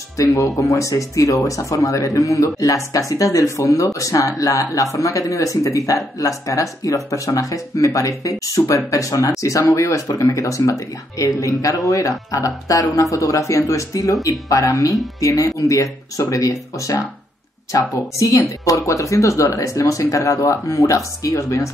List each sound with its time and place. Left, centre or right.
0.2 s speech: left